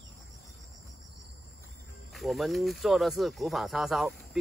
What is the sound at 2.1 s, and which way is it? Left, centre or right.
Speech, centre.